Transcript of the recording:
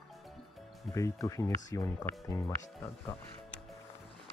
ベイトフィネス用に買ってみましたが。